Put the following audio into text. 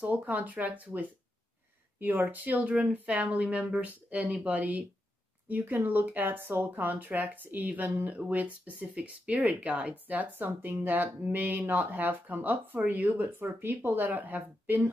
Soul contracts with your children, family members, anybody. You can look at soul contracts even with specific spirit guides. That's something that may not have come up for you, but for people that have been